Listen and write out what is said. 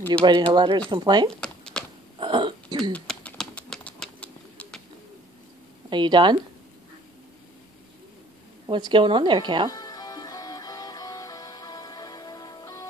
You writing a letter to complain? Are you done? What's going on there, cow?